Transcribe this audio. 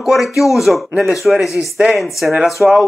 Cuore chiuso nelle sue resistenze, nella sua